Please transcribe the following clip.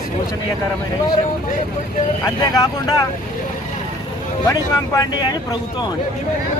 శోచనీయకరమైన విషయం. అంతేకాకుండా బడికి పంపండి అని ప్రభుత్వం అని.